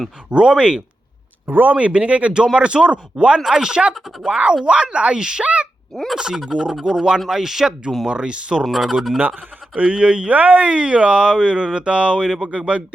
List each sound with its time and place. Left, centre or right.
0.3 s speech: right
1.5 s speech: right
1.7 s speech: right
3.4 s speech: centre
5.9 s speech: centre
6.1 s speech: centre
7.3 s speech: centre
8.1 s speech: right
8.6 s speech: centre
9.7 s speech: right
10.3 s speech: right
10.7 s speech: right